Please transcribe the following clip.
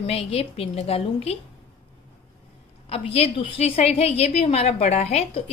मैं ये पिन लगा लूंगी। अब ये दूसरी साइड है, ये भी हमारा बड़ा है, तो